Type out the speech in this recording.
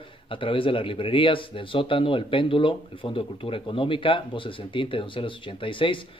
A través de las librerías del Sótano, El Péndulo, el Fondo de Cultura Económica, Voces en Tinta de Donceles 86.